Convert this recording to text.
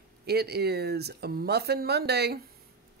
It is Muffin Monday.